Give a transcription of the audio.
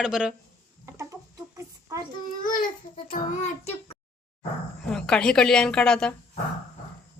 काढ बरं. आता बघतो कसं काढ. तुम्ही बोलत होता तेव्हा मला. हं, काढ, हे कडली लाईन काढ आता.